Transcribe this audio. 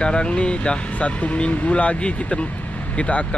Sekarang ni dah satu minggu lagi kita akan.